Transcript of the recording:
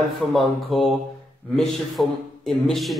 From Encore, Mission